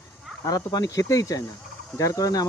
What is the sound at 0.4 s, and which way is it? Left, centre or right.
Speech, left.